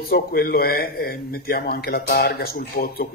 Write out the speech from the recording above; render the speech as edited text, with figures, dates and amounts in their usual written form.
Quello è, mettiamo anche la targa sul pozzo.